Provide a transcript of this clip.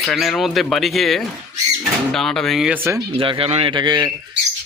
ফ্যানের মধ্যে বাড়ি খেয়ে ডানাটা ভেঙে গেছে, যার কারণে এটাকে।